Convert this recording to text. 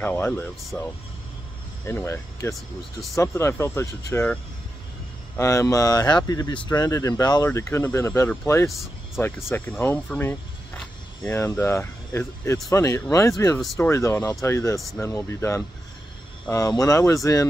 How I live. So anyway, I guess it was just something I felt I should share. I'm happy to be stranded in Ballard. It couldn't have been a better place. It's like a second home for me. And it's funny. It reminds me of a story though, and I'll tell you this and then we'll be done. When I was in